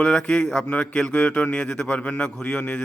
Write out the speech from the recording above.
বলে রাখি, আপনারা ক্যালকুলেটর নিয়ে যেতে পারবেন না, ঘড়িও নিয়ে।